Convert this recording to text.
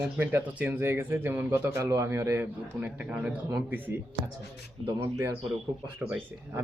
Movement এত change হয়ে গেছে, যেমন গতকালও আমি ওরে কোনো একটা কারণে ধমক দিছি। আচ্ছা। ধমক দেওয়ার পরেও খুব কষ্ট পাইছে।